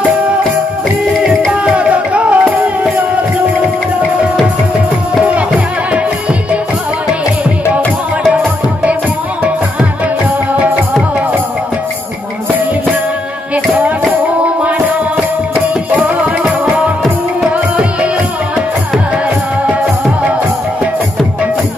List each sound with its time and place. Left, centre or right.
1.6 s music: right
10.6 s music: right
14.2 s music: right